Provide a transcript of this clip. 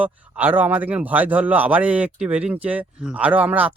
আরও আমাদেরকে ভয় ধরলো, আবার এই একটি বেরিয়েছে, আরও আমরা।